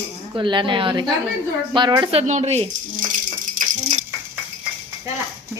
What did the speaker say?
ಕುಲ್ಲಾನೆ ಅವ್ರಿ ಪರ್ವಡ್ಸದ್ ನೋಡ್ರಿ.